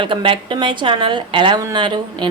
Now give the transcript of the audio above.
Welcome back to my channel. ఎలా ఉన్నారు? నేను